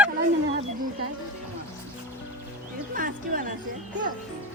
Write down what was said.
মাছ কি বানাছে?